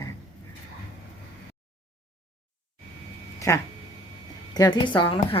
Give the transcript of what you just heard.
ค่ะ แถวที่สองนะคะ